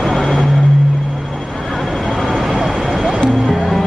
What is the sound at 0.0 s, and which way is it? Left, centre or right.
Vehicle, centre.